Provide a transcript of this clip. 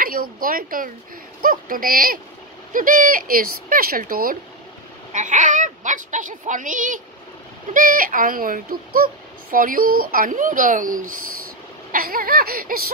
Are you going to cook today? Today is special, Toad. What's special for me? Today I'm going to cook for you a noodles. It's